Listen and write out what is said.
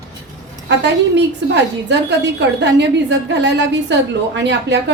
आता ही मिक्स भाजी जर कधी कडधान्य भिजत घालायला विसरलो आणि आपल्याकडे